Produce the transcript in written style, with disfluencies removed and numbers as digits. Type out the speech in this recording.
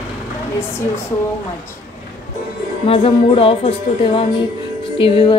Miss you so much. माझा mood off असतो तेव्हा मी टीव्हीवर.